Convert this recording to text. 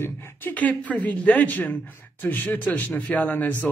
Ti ke privilegjin të zhytesh në fjalën e Zotit.